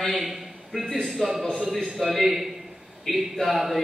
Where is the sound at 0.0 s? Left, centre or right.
Centre.